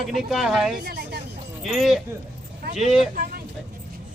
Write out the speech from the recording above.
मागणी काय आहे की जे